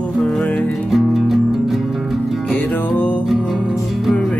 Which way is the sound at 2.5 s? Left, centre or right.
Left.